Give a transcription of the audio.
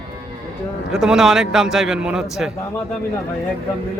এটা তো মনে হয় অনেক দাম চাইবেন মনে হচ্ছে। দামাদামি না ভাই, একদম।